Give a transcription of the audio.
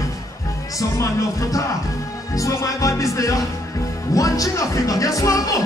Some man love to talk. So my bad is there. One trigger finger, guess what?